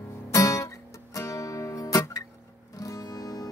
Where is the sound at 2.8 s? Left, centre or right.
Left.